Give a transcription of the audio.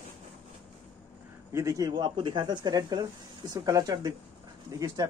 ये देखिए वो आपको दिखाया था इसका रेड कलर, इसका कलर चार्ट देखिए इस टाइप।